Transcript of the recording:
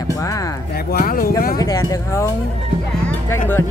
Đẹp quá. Đẹp quá luôn á. Cho mượn cái đèn được không? Cho anh mượn.